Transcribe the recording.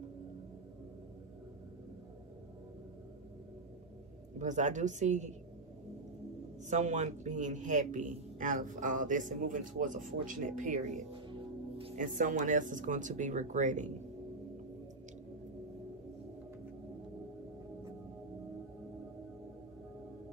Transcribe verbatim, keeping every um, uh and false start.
Because I do see someone being happy out of all this and moving towards a fortunate period. And someone else is going to be regretting.